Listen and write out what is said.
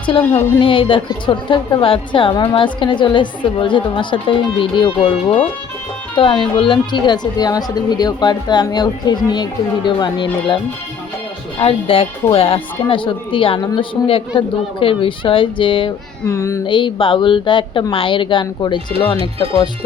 ছিলাম তখনই এই দেখো ছোট্ট একটা বাচ্চা আমার মাঝখানে চলে এসেছে, বলছে তোমার সাথে আমি ভিডিও করব। তো আমি বললাম ঠিক আছে, তুই আমার সাথে ভিডিও কর। তো আমি ওকে নিয়ে একটু ভিডিও বানিয়ে নিলাম। আর দেখো আজকে না সত্যি আনন্দের সঙ্গে একটা দুঃখের বিষয় যে এই বাউলটা একটা মায়ের গান করেছিল, অনেকটা কষ্ট।